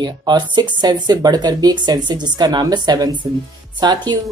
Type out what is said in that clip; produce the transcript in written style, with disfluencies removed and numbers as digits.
और six sense से बढ़कर भी एक सेंस है जिसका नाम है सेवन सेंस। साथ ही।